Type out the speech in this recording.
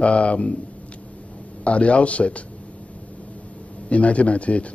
At the outset, in 1998,